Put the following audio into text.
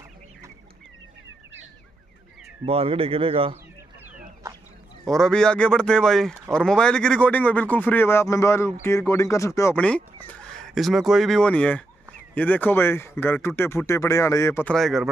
भानगढ़ किले का। और अभी आगे बढ़ते हैं भाई। और मोबाइल की रिकॉर्डिंग में बिल्कुल फ्री है भाई, आप मोबाइल की रिकॉर्डिंग कर सकते हो अपनी, इसमें कोई भी वो नहीं है। ये देखो भाई, घर टूटे फूटे पड़े हैं, ये पत्थरा के घर।